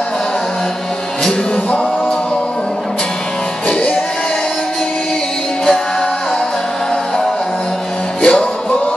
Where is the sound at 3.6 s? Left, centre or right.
Left.